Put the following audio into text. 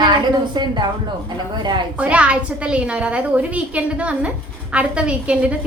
4 ദിവസം ഉണ്ടാവുള്ളൂ, അല്ലെങ്കിൽ ഒരാഴ്ച. ഒരാഴ്ചത്തെ ലീവിന്, അതായത് ഒരു വീക്കെൻഡിന് വന്ന് അടുത്ത വീക്കെൻഡിന്.